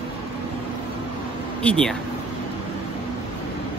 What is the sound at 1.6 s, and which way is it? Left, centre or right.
Speech, centre.